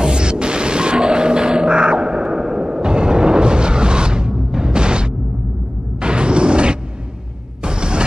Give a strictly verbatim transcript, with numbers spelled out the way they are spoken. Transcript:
(no speech)